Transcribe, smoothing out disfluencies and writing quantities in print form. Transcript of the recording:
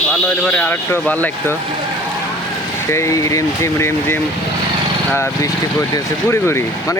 ভালো হলে পরে আরেকটু ভালো লাগতো। সেই রিমঝিম রিমঝিম বৃষ্টি পড়তেছে গুড়ি গুড়ি, মানে।